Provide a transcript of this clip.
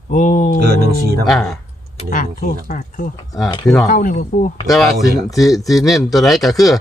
โอ้ เออ 14 นำ ปาดโท ปาดโท พี่น้อง เข้านี่บ่ปู่ แต่ว่าสิเน้นตัวใดก็คือ